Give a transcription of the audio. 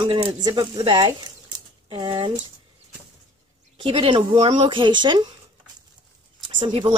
I'm going to zip up the bag and keep it in a warm location. Some people